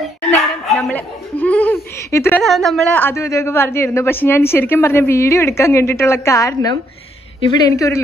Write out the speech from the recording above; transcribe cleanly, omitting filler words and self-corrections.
നേരം നമ്മള് ഇത്ര നേരം നമ്മൾ അതും ഇതൊക്കെ പറഞ്ഞിരുന്നു. പക്ഷെ ഞാൻ ശരിക്കും പറഞ്ഞ വീഡിയോ എടുക്കാൻ വേണ്ടിയിട്ടുള്ള കാരണം ഇവിടെ എനിക്കൊരു